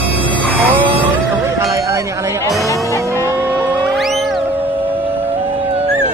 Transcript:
โอ้ยอะไรอะไรเนี่ยอะไรเนี่ยโอ้